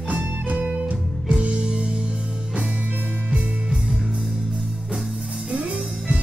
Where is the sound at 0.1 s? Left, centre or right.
Right.